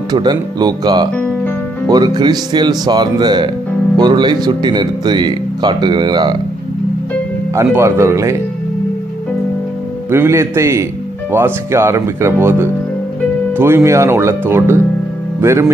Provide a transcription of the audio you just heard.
நூற்றுடன் லூக்கா ஒரு கிறிஸ்தியல் சார்ந்த பொருளை சுட்டி நிறுத்தி காட்டுகிறார். அன்பார்ந்தவர்களே, விவிலியத்தை வாசிக்க ஆரம்பிக்கிற போது தூய்மையான உள்ளத்தோடு வெறுமை.